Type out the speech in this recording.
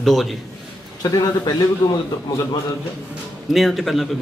دو جی۔ سر، ایہناں تے پہلے وی کوئی مقدمہ درج ہے؟ نہیں، ایہناں تے پہلاں کوئی۔